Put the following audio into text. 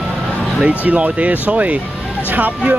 嚟自內地嘅所謂插秧。